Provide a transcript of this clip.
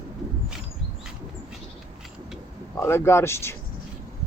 Ale garść.